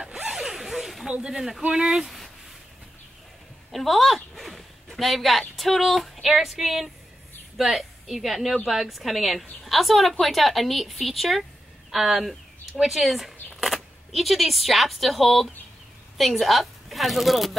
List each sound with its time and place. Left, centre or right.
0.3 s zipper: centre
1.2 s speech: centre
2.0 s a sound: centre
3.7 s a sound: centre
5.6 s a woman's voice: centre
11.9 s a woman's voice: centre